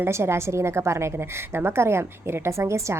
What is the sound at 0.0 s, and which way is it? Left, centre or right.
A woman's voice, right.